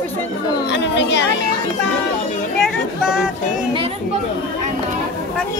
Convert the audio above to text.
Ano nangyari? Meron ba? Meron ba? Meron po, ano?